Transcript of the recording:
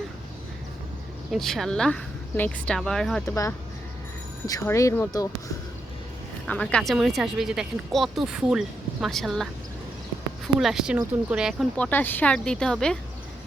ইনশাল্লাহ নেক্সট আবার হয়তোবা ঝড়ের মতো আমার কাঁচামরিচ আসবে। যে দেখেন কত ফুল, মাশাল্লাহ ফুল আসছে নতুন করে। এখন পটাশ সার দিতে হবে।